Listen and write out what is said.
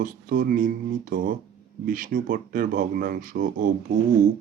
প্রস্তর নির্মিত বিষ্ণুপট্টের ভগ্নাংশ ও বহু।